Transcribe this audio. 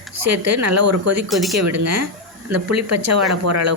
சேர்த்து நல்லா ஒரு கொதி கொதிக்க விடுங்க. அந்த புளி பச்சை வாடை போகிற அளவுக்கு.